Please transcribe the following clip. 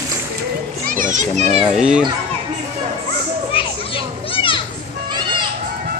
Por acá me va a ir.